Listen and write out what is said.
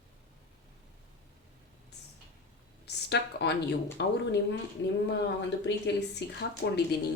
Stuck on you. ಅವರು ನಿಮ್ಮ ಒಂದು ಪ್ರೀತಿಯಲ್ಲಿ ಸಿಕ್ಕಾಕೊಂಡಿದ್ದೀನಿ.